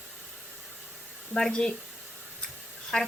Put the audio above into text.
Bardziej.